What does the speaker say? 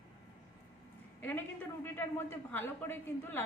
এখানে কিন্তু রুটিটার মধ্যে ভালো করে কিন্তু।